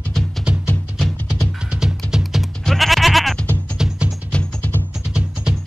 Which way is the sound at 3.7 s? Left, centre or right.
Centre.